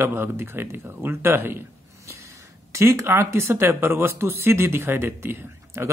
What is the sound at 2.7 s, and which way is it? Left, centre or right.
Speech, right.